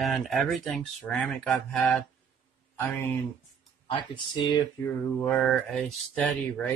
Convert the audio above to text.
And everything ceramic I've had, I mean, I could see if you were a steady.